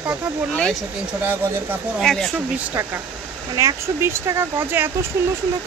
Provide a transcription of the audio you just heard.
কথা বললে 250-300 টাকা গজের কাপড় 120 টাকা, মানে 120 টাকা গজে এত সুন্দর সুন্দর।